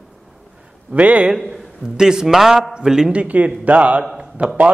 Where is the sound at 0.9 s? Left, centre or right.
Right.